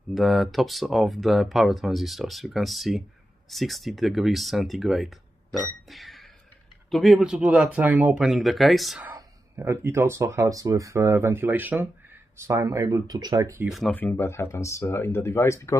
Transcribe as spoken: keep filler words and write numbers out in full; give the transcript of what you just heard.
the tops of the power transistors. You can see sixty degrees centigrade there. To be able to do that, I'm opening the case. It also helps with uh, ventilation, so I'm able to check if nothing bad happens uh, in the device, because